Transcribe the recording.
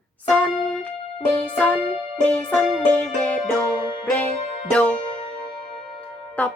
ซอน มีซอน มีซอน มีเรโด เรโด ต่อ